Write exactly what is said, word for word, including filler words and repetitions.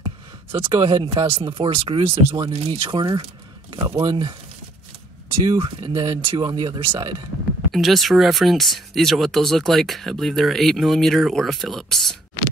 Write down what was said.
So let's go ahead and fasten the four screws. There's one in each corner. Got one, two, and then two on the other side. And just for reference, these are what those look like. I believe they're eight millimeter or a Phillips.